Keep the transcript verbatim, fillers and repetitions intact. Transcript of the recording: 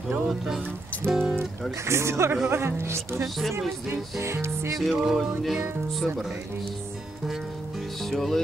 То-то, как здорово, что все мы здесь сегодня собрались. Веселые.